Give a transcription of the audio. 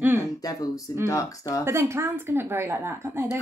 and devils and dark stuff. But then clowns can look very like that, can't they?